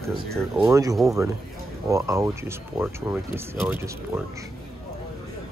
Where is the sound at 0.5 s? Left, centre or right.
Centre.